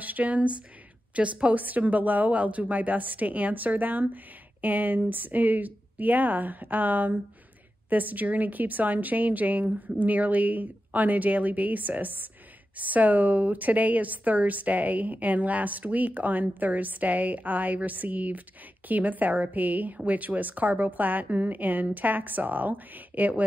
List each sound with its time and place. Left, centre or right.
0.0 s speech: right